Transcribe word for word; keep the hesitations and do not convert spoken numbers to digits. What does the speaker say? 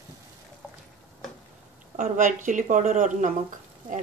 और white chilli powder और नमक।